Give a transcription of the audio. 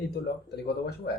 এই তো লগ, তাহলে কত বসাবো?